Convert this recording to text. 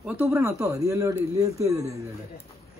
অত উপরে না তো, রিয়েল রিয়েল তো।